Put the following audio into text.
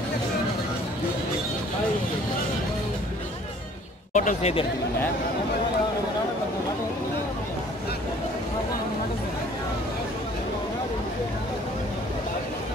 Hotel சேர்த்து எடுத்துக்கோங்க.